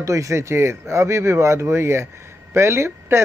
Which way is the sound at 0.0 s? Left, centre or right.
Right.